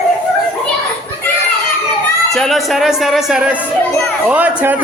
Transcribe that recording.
ચલો, સરસ સરસ સરસ. ઓ છ.